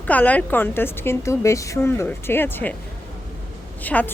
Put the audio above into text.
Colour contrast কিন্তু বেশ সুন্দর, ঠিক আছে?